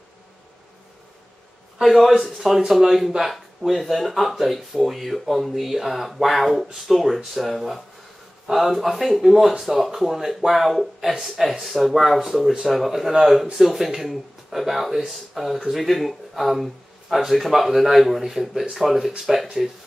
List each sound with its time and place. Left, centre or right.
1.8 s speech: centre